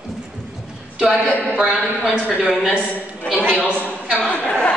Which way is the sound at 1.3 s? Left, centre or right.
Left.